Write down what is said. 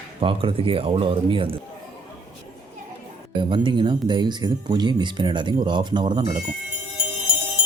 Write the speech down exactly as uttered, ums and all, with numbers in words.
பார்க்குறதுக்கே அவ்வளோ அருமையாக இருந்தது. வந்தீங்கன்னா தயவு செய்து பூஜையை மிஸ் பண்ணிடாதீங்க. ஒரு of an hour தான் நடக்கும்.